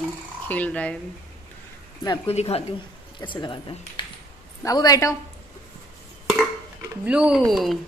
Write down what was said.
खेल रहा है अभी। मैं आपको दिखाती हूँ कैसे लगाता है। बाबू बैठो। ब्लू।